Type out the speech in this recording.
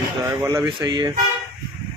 Drive वाला भी सही है।